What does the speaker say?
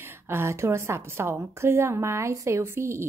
โทรศัพท์2เครื่องไม้เซลฟี่อีก